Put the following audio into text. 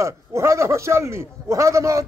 وهذا فشلني وهذا ما.